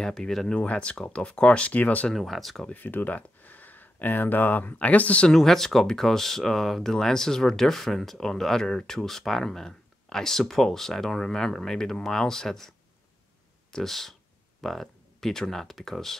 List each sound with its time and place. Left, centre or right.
0.0 s speech: centre
0.6 s speech: centre
2.0 s speech: centre
2.7 s speech: left
5.3 s speech: centre